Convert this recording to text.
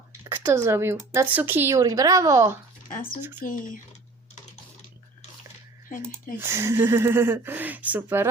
Kto zrobił? Natsuki Yuri, brawo! Asuki. Super.